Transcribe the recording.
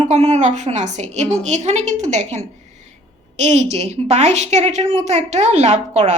কমানোর অপশন আছে। এবং এখানে কিন্তু দেখেন এই যে 22 ক্যারেটের মতো একটা লাভ করা।